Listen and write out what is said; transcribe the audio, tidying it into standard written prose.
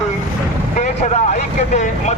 ದೇಶದ ಐಕ್ಯತೆ.